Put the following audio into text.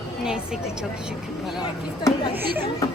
Neyse ki çok şükür para.